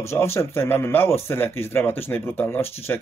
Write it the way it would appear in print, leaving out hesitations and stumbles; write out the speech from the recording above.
Dobrze, owszem, tutaj mamy mało scen jakiejś dramatycznej brutalności czy